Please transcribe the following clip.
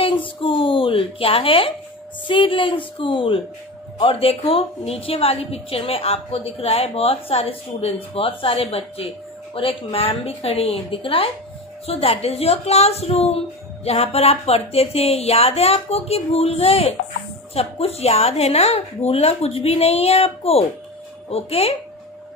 School. क्या है? Seedling school. और देखो नीचे वाली पिक्चर में आपको दिख रहा है बहुत सारे स्टूडेंट्स, बहुत सारे बच्चे और एक मैम भी खड़ी है, दिख रहा है। So that is your classroom, जहाँ पर आप पढ़ते थे। याद है आपको कि भूल गए? सब कुछ याद है ना, भूलना कुछ भी नहीं है आपको। ओके।